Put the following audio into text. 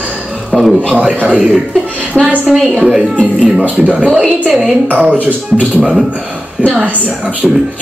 Oh, hi, how are you? Nice to meet you. Yeah, you must be Danny. What are you doing? Oh, just a moment. Yeah, Nice. Yeah, absolutely.